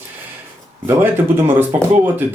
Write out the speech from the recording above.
Давайте будемо розпаковувати.